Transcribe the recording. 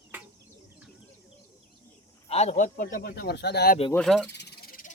આજ હોજ પડતા પડતા વરસાદ આયા ભેગો છે.